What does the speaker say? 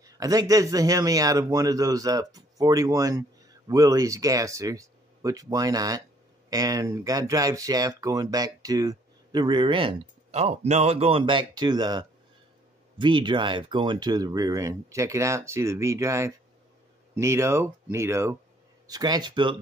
I think that's the Hemi out of one of those 41 Willys gassers, which why not? And got drive shaft going back to the rear end. Oh, no, going back to the V drive going to the rear end. Check it out. See the V drive? Neato, neato. Scratch built.